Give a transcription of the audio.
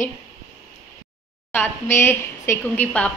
साथ में सेकूंगी पापड़।